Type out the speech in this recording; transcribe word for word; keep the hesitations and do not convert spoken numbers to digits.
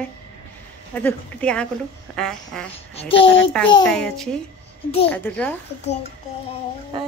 ଆଦୁ, ଟିକେ ଆଁ କଲୁ, ଆ ଆ। ଏଇଟା ତାର ଟାଙ୍ଗ ଟାଇ ଅଛି ଆଦୁର।